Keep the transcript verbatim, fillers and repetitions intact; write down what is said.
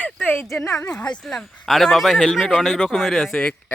তো এই জন্য আমি হাসলাম। আরে বাবা, হেলমেট অনেক রকমের আছে।